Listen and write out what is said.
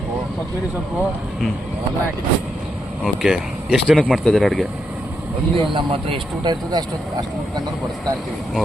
ಕೊತ್ತಂಬರಿ ಸೊಪ್ಪು. ಓಕೆ, ಎಷ್ಟು ಜನಕ್ಕೆ ಮಾಡ್ತಾ ಇದ್ದೀರಾ ಅಡುಗೆ? ಒಂದು ನಮ್ಮ ಹತ್ರ ಎಷ್ಟು ಊಟ ಇರ್ತದೆ ಅಷ್ಟು ಅಷ್ಟು ಊಟ ಬಡಿಸ್ತಾ ಇರ್ತೀವಿ.